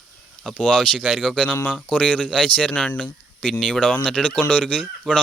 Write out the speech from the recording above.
അപ്പോൾ ആവശ്യക്കാർക്കൊക്കെ നമ്മ കൊറിയർ അയച്ചു തരണാണ്. പിന്നെ ഇവിടെ വന്നിട്ട് എടുക്കൊണ്ടവർക്ക് ഇവിടെ.